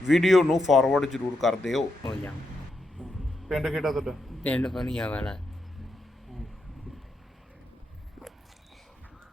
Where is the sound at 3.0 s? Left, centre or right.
Right.